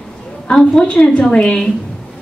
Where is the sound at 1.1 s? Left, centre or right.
Centre.